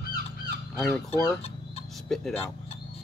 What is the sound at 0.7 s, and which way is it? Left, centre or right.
Speech, centre.